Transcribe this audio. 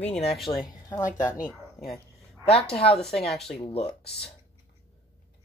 Convenient, actually. I like that. Neat. Anyway, back to how the thing actually looks.